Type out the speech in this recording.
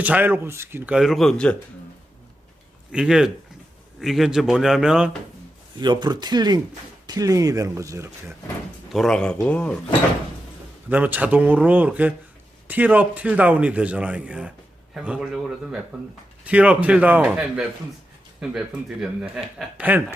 자이로코프스키니까 이러고 이제 이게 이제 뭐냐면 옆으로 tilling이 되는 거지. 이렇게 돌아가고 이렇게. 그다음에 자동으로 이렇게 tilt up tilt down이 되잖아, 이게. 해먹으려고 그래도 몇 번, Tilt up tilt down. 몇 분 드렸네. 팬.